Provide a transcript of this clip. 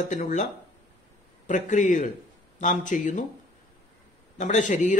ത്തിനുള്ള പ്രക്രിയകൾ നാം ചെയ്യുന്നു. നമ്മുടെ ശരീരം.